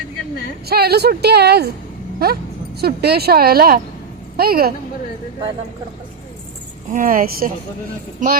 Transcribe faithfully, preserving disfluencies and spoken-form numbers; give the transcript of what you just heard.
शाळेला सुट्टी आहे आज. हा, सुट्टी आहे शाळेला, होय ग? हा, श- मग.